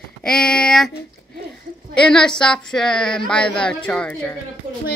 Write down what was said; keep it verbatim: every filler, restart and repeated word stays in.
And interception by the Chargers.